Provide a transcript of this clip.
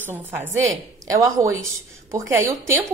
Costumo fazer é o arroz, porque aí o tempo